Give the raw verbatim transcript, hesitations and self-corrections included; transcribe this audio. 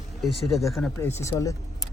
এসিটা দেখেন আপনি, এসি চলে।